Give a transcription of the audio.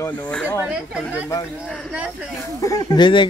Dice.